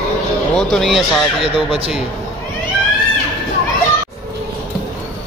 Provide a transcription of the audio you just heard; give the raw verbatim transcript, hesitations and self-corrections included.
वो तो नहीं है साथ, ये दो बची।